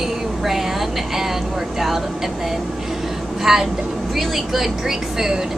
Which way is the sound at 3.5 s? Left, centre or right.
Centre.